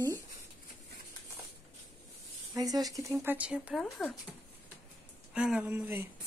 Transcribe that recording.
Mas eu acho que tem patinha pra lá. Vai lá, vamos ver.